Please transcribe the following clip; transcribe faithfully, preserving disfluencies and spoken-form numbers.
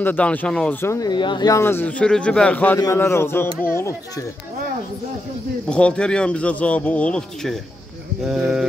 Da danışan olsun. Yalnız sürücü və xadimələr oldu. Cavabı olubdur ki, buxalteriyanın bizə cavabı olubdur ki, e,